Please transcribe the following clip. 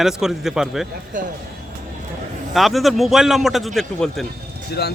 Manage করে দিতে পারবে। আপনাদের মোবাইল নম্বরটা যদি একটু বলতেন। 01।